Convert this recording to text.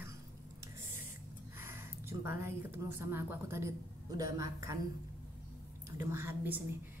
Jumpa lagi ketemu sama aku. Aku tadi udah makan, udah mau habis ini.